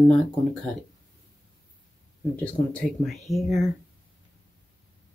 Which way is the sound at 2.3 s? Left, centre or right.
Centre.